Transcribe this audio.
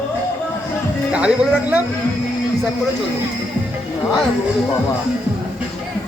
তা আমি বলে রাখলাম, হিসাব করে চলবো। না ওরে বাবা।